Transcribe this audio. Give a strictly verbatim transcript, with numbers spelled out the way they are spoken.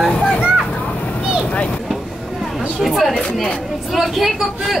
実はですね、その渓谷。